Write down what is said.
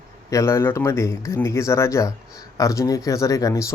या लाईव्ह लॉटमध्ये घरनिकीचा राजा अर्जुन 1001 आणि.